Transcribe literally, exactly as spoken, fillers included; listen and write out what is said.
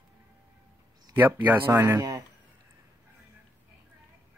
Yep, you gotta sign in. Yeah.